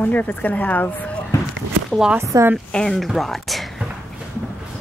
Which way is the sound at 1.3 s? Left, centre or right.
Left.